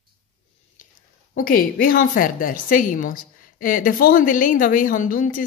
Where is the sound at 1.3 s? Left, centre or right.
Left.